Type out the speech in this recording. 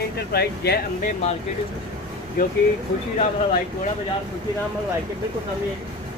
Enterprise जय Ambe market, जो कि खुशीराम हलवाई चौड़ा बाजार, खुशीराम हलवाई के बिल्कुल सामने।